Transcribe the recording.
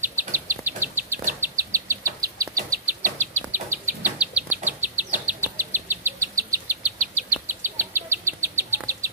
(no speech)